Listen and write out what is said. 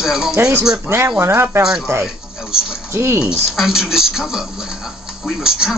Yeah, he's ripping that one up, aren't they? Elsewhere. Jeez. And to discover where, we must travel.